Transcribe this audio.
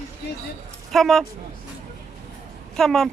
Tamam. Tamam.